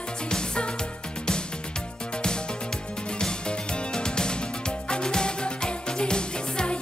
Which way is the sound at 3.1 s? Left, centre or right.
Left.